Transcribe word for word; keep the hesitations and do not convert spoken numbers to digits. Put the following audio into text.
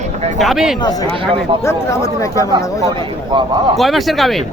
গাভিন? কয় মাসের গাভিন?